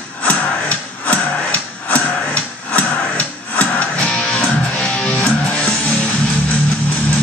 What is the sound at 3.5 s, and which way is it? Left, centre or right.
Music, left.